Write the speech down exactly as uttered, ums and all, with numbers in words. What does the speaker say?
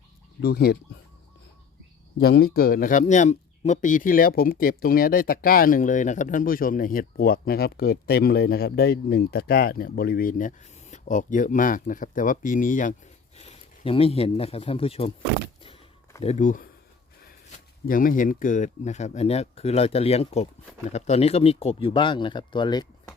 ดูเห็ด ยังไม่เกิดนะครับ เนี่ยเมื่อปีที่แล้วผมเก็บตรงเนี้ยได้ตะกร้าหนึ่งเลยนะครับ ท่านผู้ชมเนี่ยเห็ดปวกนะครับ เกิดเต็มเลยนะครับ ได้หนึ่งตะกร้าเนี่ยบริเวณเนี้ยออกเยอะมากนะครับ แต่ว่าปีนี้ยัง ยังไม่เห็นนะครับ ท่านผู้ชม เดี๋ยวดู ยังไม่เห็นเกิดนะครับ อันเนี้ยคือเราจะเลี้ยงกบนะครับ ตอนนี้ก็มีกบอยู่บ้างนะครับ ตัวเล็ก